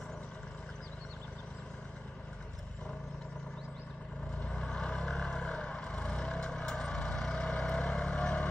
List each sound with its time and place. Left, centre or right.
4.4 s vehicle: centre